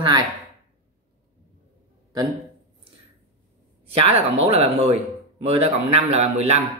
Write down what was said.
2. Tính. 6 ta cộng 4 là bằng 10, 10 ta cộng 5 là bằng 15.